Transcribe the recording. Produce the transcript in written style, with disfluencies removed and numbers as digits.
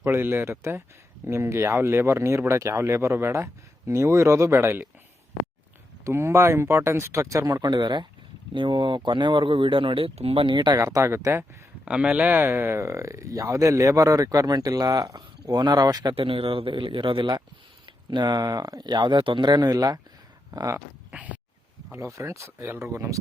ಇಲ್ಲೇ ಇರುತ್ತೆ. ನಿಮಗೆ ಯಾವ ಲೇಬರ್, ನೀರು ಬಿಡೋಕ್ಕೆ ಯಾವ ಲೇಬರು ಬೇಡ, ನೀವು ಇರೋದು ಬೇಡ ಇಲ್ಲಿ. ತುಂಬ ಇಂಪಾರ್ಟೆಂಟ್ ಸ್ಟ್ರಕ್ಚರ್ ಮಾಡ್ಕೊಂಡಿದ್ದಾರೆ. ನೀವು ಕೊನೆವರೆಗೂ ವೀಡಿಯೋ ನೋಡಿ, ತುಂಬ ನೀಟಾಗಿ ಅರ್ಥ ಆಗುತ್ತೆ. ಆಮೇಲೆ ಯಾವುದೇ ಲೇಬರ್ ರಿಕ್ವೈರ್ಮೆಂಟ್ ಇಲ್ಲ, ಓನರ್ ಅವಶ್ಯಕತೆಯೂ ಇರೋದಿಲ್ಲ, ಯಾವುದೇ ತೊಂದರೆನೂ ಇಲ್ಲ. ಹಲೋ ಫ್ರೆಂಡ್ಸ್, ಎಲ್ರಿಗೂ ನಮಸ್ಕಾರ.